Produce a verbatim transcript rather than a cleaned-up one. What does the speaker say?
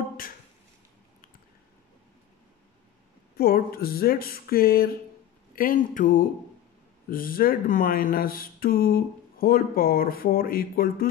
Put z square into z minus two whole power four equal to.